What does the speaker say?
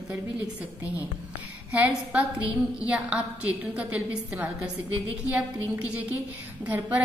कर भी लिख सकते हैं। Hair spa cream या आप जैतून का तेल भी इस्तेमाल कर सकते हैं। देखिए, आप क्रीम की जगह घर पर।